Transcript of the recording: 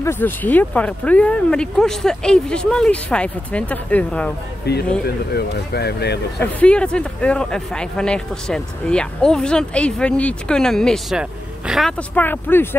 Hebben ze dus hier parapluën, maar die kosten eventjes maar liefst 25 euro. 24,95 euro. 24,95 euro. Ja, of ze het even niet kunnen missen. Gratis paraplu's, hè.